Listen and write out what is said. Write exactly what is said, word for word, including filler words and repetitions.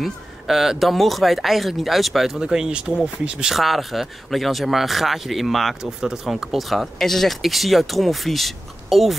Uh, dan mogen wij het eigenlijk niet uitspuiten, want dan kan je je trommelvlies beschadigen. Omdat je dan zeg maar een gaatje erin maakt of dat het gewoon kapot gaat. En ze zegt, ik zie jouw trommelvlies over.